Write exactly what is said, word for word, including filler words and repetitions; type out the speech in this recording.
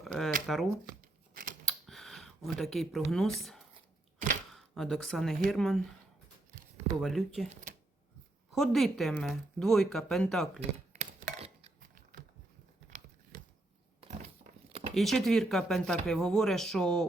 Е, Таро. Отакий прогноз від Оксани Герман по валюті. Ходитиме двойка пентаклів. І четвірка пентаклів говорить, що